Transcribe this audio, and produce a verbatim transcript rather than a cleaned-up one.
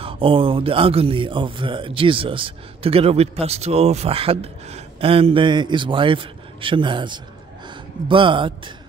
Or the agony of uh, Jesus, together with Pastor Fahad and uh, his wife Shanaz. But